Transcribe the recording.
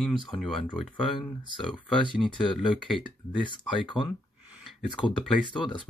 On your Android phone. So first you need to locate this icon. It's called the Play Store. That's